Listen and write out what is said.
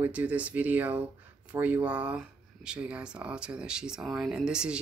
Would do this video for you all. I'll show you guys the altar that she's on. And this is